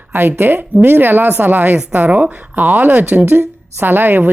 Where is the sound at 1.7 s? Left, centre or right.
Right.